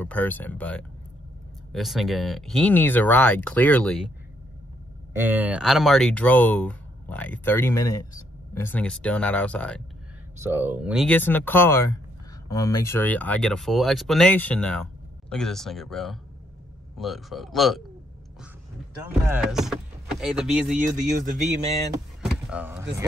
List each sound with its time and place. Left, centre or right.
0.0 s speech: centre
5.1 s speech: centre
10.4 s speech: centre
19.2 s speech: centre
21.0 s a man's voice: right
21.9 s power windows: centre